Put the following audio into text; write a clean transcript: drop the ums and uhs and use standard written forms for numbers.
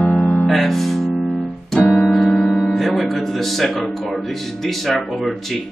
F. Then we go to the second chord. This is D sharp over G.